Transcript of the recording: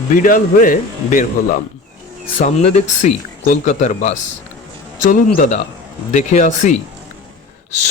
বিড়াল হয়ে বের হলাম। সামনে দেখছি কলকাতার বাস। চলুন দাদা, দেখে আসি।